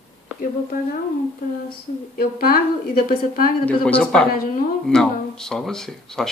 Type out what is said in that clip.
Eu vou pagar um pra subir. Eu pago e depois você paga, depois eu posso pagar de novo? Não, só você. Só.